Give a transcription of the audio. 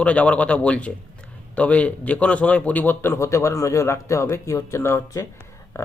যাওয়ার কথা বলছে। তবে যে কোনো সময় পরিবর্তন হতে পারে, নজর রাখতে হবে কি হচ্ছে না হচ্ছে।